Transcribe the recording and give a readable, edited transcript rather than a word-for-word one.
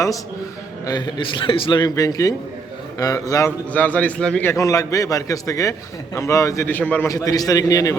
Islamic banking, যার যার যার ইসলামিক অ্যাকাউন্ট লাগবে বাইরের কাছ থেকে আমরা ওই যে ডিসেম্বর মাসের 30 তারিখ নিয়ে নেব।